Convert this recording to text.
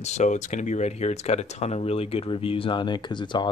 So it's going to be right here. It's got a ton of really good reviews on it because it's awesome.